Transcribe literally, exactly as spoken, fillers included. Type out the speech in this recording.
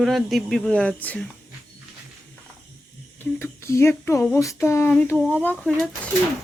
ওরা দিব্যি বোঝা যাচ্ছে, কিন্তু কি একটা অবস্থা, আমি তো অবাক হয়ে যাচ্ছি।